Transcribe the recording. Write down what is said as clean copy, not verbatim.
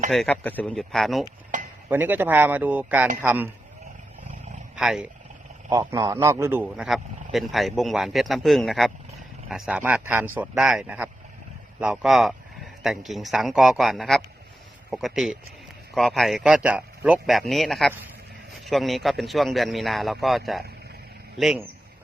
เคยครับเกษตรวันหยุดพานุ วันนี้ก็จะพามาดูการทำ ไผ่ ออกหน่อนอกฤดูนะครับ เป็นไผ่บงหวานเพชรน้ำผึ้งนะครับ สามารถทานสดได้นะครับ เราก็แต่งกิ่งสังกอก่อนนะครับ ปกติ กอไผ่ก็จะรกแบบนี้นะครับ ช่วงนี้ก็เป็นช่วงเดือนมีนาเราก็จะ เร่ง